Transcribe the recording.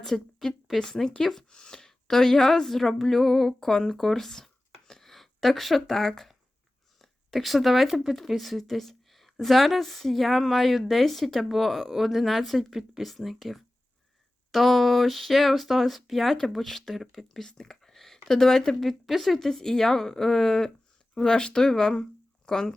Підписників, то я зроблю конкурс. Так що так. Так що давайте підписуйтесь. Зараз я маю 10 або 11 підписників. То ще осталось 5 або 4 підписника. То давайте підписуйтесь, і я влаштую вам конкурс.